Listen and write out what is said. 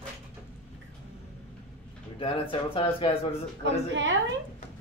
We've done it several times, guys. What is it? What is it? Comparing?